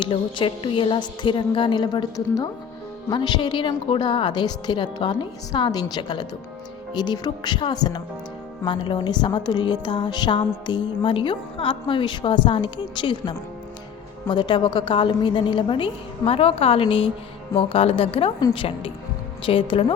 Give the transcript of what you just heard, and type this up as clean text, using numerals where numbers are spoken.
చెట్టు ఎలా స్థిరంగా నిలబడుతుందో మన శరీరం కూడా అదే స్థిరత్వాన్ని సాధించగలదు. ఇది వృక్షాసనం. మనలోని సమతుల్యత, శాంతి మరియు ఆత్మవిశ్వాసానికి చిహ్నం. మొదట ఒక కాలు మీద నిలబడి మరో కాలుని మోకాలు దగ్గర ఉంచండి. చేతులను